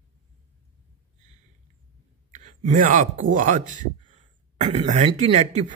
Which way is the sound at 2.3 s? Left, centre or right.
Right.